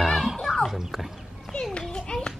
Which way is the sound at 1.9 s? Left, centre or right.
Centre.